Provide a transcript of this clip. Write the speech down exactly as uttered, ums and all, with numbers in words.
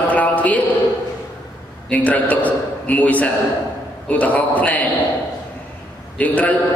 ខ្លោងទ្វារយើងត្រូវទុកមួយសិនឧទាហរណ៍ភ្នែកយើងត្រូវ។